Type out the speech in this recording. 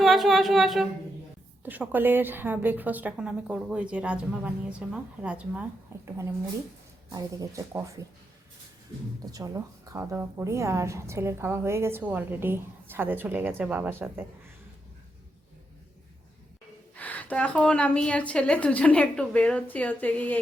আসো আসো আসো। তো সকালের ব্রেকফাস্ট এখন আমি করবো। এই যে রাজমা বানিয়েছে মা, রাজমা, একটুখানি মুড়ি, আর এদিকে হচ্ছে কফি। তো চলো খাওয়া দাওয়া করি। আর ছেলের খাওয়া হয়ে গেছে, ও অলরেডি ছাদে চলে গেছে বাবার সাথে। তো এখন আমি আর ছেলে দুজনে একটু বেরোচ্ছি হচ্ছে গিয়ে।